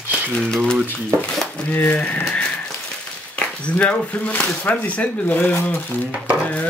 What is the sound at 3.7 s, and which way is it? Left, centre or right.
Speech, centre.